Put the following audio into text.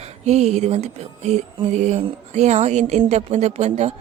ஏய், இது வந்து ஏன்னா இந்த இந்த இந்த.